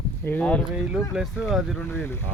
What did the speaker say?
6,000 plus అది 2,000.